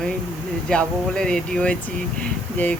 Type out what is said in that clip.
আমি যাবো বলে রেডি হয়েছি যে।